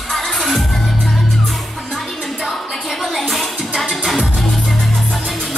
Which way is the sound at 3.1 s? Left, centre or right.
Centre.